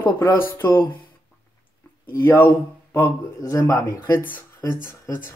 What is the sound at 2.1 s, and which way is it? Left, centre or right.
Speech, left.